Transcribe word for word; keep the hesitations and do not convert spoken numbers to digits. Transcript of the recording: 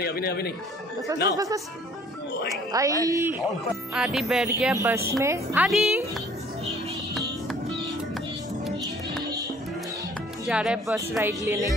अभी नहीं, अभी नहीं। बस बस बस बस बस। आई आदि बैठ गया बस में। आदि जा रहा है बस राइड लेने।